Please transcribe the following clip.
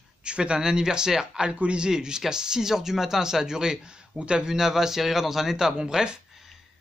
Tu fais un anniversaire alcoolisé jusqu'à 6h du matin, ça a duré, où t'as vu Navas et Herrera dans un état, bon bref.